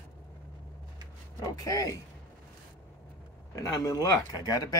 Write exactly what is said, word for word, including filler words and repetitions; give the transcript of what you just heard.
Okay. And I'm in luck. I got a bag.